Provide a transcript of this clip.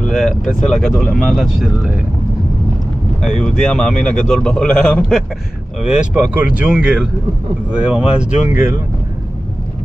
הפסל הגדול למעלה של היהודי המאמין הגדול בעולם, ויש פה הכל ג'ונגל, זה ממש ג'ונגל.